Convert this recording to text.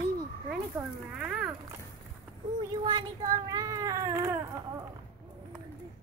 You want to go around? Ooh, you want to go around?